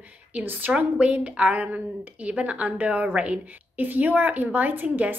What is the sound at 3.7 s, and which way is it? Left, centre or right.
A woman's voice, right.